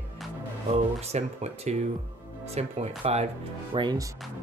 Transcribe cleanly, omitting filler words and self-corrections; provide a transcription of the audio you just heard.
7.2, 7.5 range.